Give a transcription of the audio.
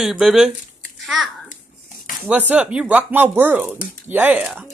Hey, baby. How? What's up? You rock my world. Yeah.